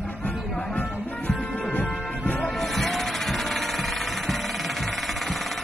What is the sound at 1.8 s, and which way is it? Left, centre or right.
Music, centre.